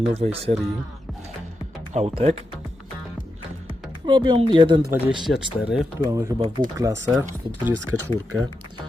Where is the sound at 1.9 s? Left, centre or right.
Right.